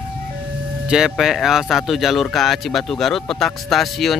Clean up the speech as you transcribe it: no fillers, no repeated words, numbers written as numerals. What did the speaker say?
JPL 1 jalur KA Cibatu Garut, petak stasiun